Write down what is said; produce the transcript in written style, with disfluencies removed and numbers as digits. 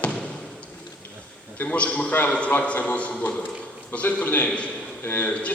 Тимошик Михайло, фракція «Голос Свободи». Василь Корнєвич, ті